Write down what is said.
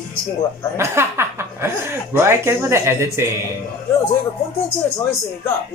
친구가 아니. Bro, I care for the editing. 여러분, 저희가 콘텐츠를 정했으니까.